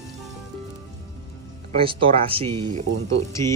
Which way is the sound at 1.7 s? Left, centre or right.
Right.